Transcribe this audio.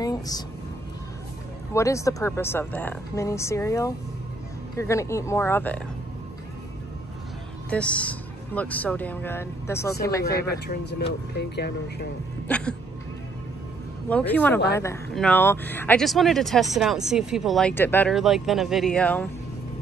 Drinks. What is the purpose of that? Mini cereal? You're gonna eat more of it. This looks so damn good. That's low-key my favorite. Turns the milk pink, yeah, no shit. Low-key want to buy that. No, I just wanted to test it out and see if people liked it better, like, than a video.